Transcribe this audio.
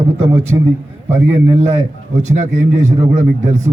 ప్రభుత్వం వచ్చింది, 15 నెలల వచ్చినాక ఏం చేసిరో కూడా మీకు తెలుసు.